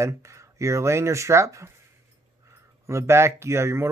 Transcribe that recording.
Your lanyard strap. On the back, you have your